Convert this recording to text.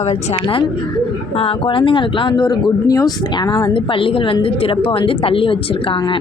Our channel. குழந்தைங்களுக்குலாம் வந்து ஒரு குட் நியூஸ். ஏன்னா வந்து பள்ளிகள் வந்து திறப்பை வந்து தள்ளி வச்சுருக்காங்க.